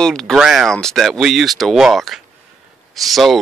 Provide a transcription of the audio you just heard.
Grounds that we used to walk so